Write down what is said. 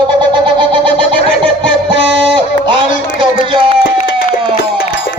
आणि कब्जा.